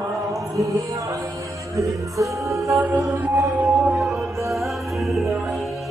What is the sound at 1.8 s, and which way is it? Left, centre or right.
Music, right.